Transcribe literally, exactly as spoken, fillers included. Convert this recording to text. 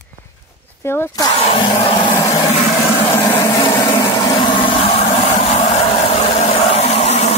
Fill this bucket.